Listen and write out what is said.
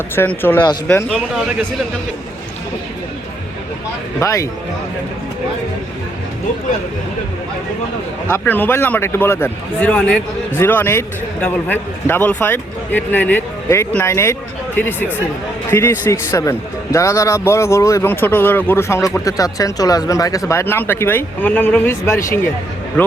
চাচ্ছেন চলে আসবেন। ভাই, আপনার মোবাইল নাম্বারটা একটু বলে দেন। 018 018 55 55 898 898 367। 367। যারা যারা বড় গরু এবং ছোট বড় গরু সংগ্রহ করতে চাচ্ছেন চলে আসবেন ভাইয়ের কাছে। ভাইয়ের নামটা কি ভাই? আমার নাম রমেশ, বাড়ি সিঙ্গের।